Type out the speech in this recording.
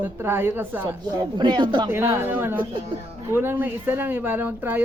Tatrayo ka sa... Siyempre, ang bangka. Tingnan mo naman, oh. Kulang na isa lang eh para mag-try.